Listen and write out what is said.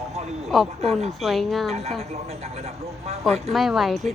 อบอุ่นสวยงามค่ะ อดไม่ไหวที่